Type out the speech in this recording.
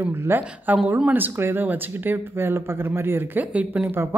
முடியல. அவங்க உள் மனசுக்குள்ளே ஏதோ வச்சுக்கிட்டே வேலை பார்க்குற மாதிரி இருக்குது. வெயிட் பண்ணி பார்ப்போம்.